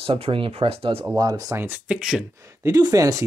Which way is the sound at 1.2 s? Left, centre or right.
Right.